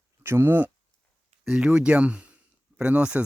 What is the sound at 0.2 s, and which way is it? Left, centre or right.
Speech, right.